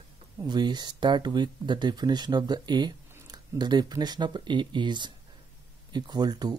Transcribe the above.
We start with the definition of the A. The definition of A is equal to